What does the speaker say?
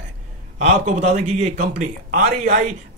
आपको बता दें कि ये कंपनी REI।